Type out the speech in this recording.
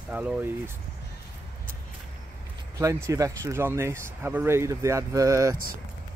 Alloys. Plenty of extras on this. Have a read of the advert.